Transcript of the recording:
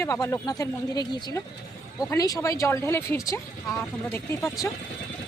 বাবা লোকনাথের মন্দিরে গিয়েছিল, ওখানেই সবাই জল ঢেলে ফিরছে। আর তোমরা দেখতেই পাচ্ছ।